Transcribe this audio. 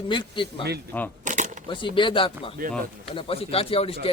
Milk ટીટમાં, પછી બે દાંતમાં અને પછી કાઠિયાવાડી.